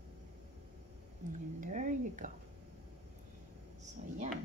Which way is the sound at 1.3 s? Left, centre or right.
Centre.